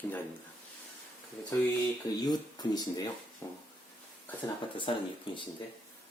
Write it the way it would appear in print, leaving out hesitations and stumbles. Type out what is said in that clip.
김양입니다. 저희 그 이웃 분이신데요. 같은 아파트 사는 이웃 분이신데.